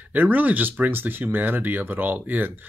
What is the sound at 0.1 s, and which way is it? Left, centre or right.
Speech, right.